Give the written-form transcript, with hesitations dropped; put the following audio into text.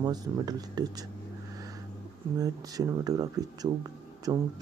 Thomas Middleditch. Cinematography Chong.